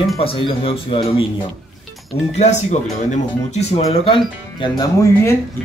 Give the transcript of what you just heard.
Pasahilos de óxido de aluminio. Un clásico que lo vendemos muchísimo en el local, que anda muy bien y